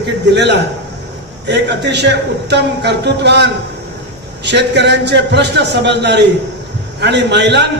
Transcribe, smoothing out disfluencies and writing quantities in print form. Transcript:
Ticket दिलेला आहे. एक अतिशय उत्तम कर्तृत्ववान, शेतकऱ्यांचे प्रश्न समजणारी आणि महिलां.